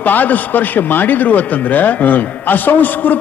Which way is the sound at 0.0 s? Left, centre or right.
Left.